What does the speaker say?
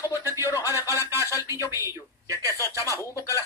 Como este tío nos ha dejado la casa el niño mío. Si es que esos chamajumos que la